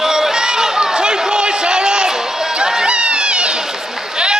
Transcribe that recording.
2 points, Aaron!